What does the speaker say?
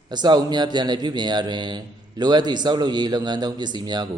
အဆောက်အဦးများ ပြန်လည်ပြုပြင်ရာတွင် လိုအပ်သည့် ဆောက်လုပ်ရေးလုပ်ငန်းသုံးပစ္စည်းများကို။